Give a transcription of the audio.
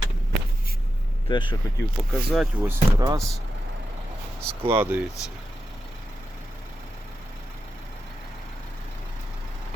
Те, що хотів показати, ось раз складається.